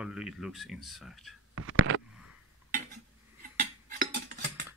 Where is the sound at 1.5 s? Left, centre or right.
Right.